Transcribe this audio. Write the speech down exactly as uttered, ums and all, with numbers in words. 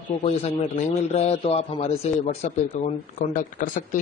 आपको कोई असाइनमेंट नहीं मिल रहा है तो आप हमारे से व्हाट्सएप पर कॉन्टैक्ट कर सकते हैं।